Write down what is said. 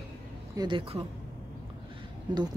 ये देखो धूप।